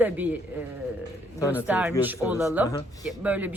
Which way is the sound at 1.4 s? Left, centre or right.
Centre.